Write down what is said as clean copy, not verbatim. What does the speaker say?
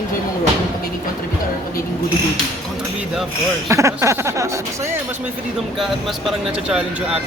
Enjoy mong role, yung pagiging kontrabida or pagiging goody-goody? Kontrabida, of course. Mas masaya, mas may freedom ka at mas parang na-challenge yung.